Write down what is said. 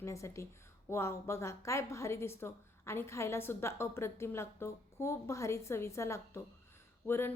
Wow, बघा काय भारी दिसतो आणि खायलासुद्धा अप्रतिम लागतो, खूप भारी चवीचा लागतो. वरण.